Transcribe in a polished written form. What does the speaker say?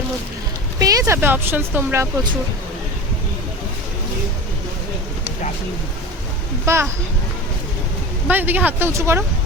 পেয়ে যাবে অপশনস তোমরা প্রচুর। বাহ ভাই, এদিকে হাতটা উঁচু করো।